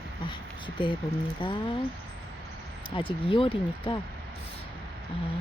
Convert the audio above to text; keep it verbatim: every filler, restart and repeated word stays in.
아, 기대해 봅니다. 아직 이월이니까 아,